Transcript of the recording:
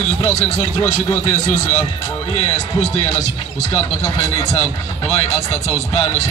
Uz braucienus var droši doties uz ieēst pusdienas uz kādu no kafejnīcām vai atstāt savus bērnus.